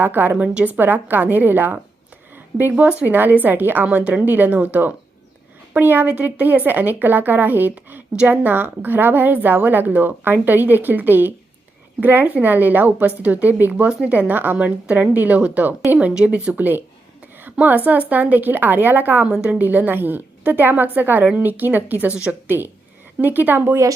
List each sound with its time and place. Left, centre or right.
0.0 s a woman's voice: right
0.4 s a woman's voice: right
3.8 s a woman's voice: right
17.4 s a sound: right
17.8 s a woman's voice: right
22.4 s a woman's voice: right